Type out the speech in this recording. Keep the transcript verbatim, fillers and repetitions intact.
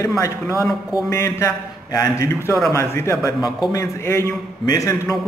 Much kune vanokomenta, handidi kutaura mazita, but macomments enyu mese ndinoku.